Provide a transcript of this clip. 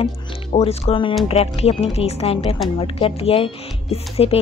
और इसको मैंने डायरेक्ट ही अपनी क्रीज लाइन पे कन्वर्ट कर दिया है। इससे पहले।